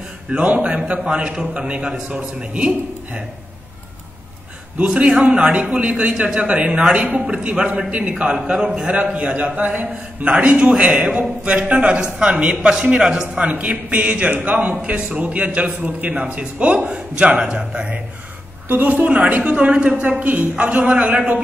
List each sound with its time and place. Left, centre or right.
0.3 s a man's voice: right
4.7 s a man's voice: right
13.4 s a man's voice: right
18.7 s a woman's voice: right